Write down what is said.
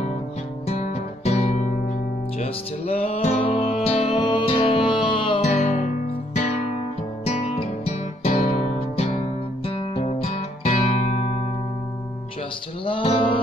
Just a love. Just a love.